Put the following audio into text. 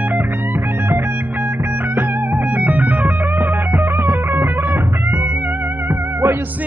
Well, you see.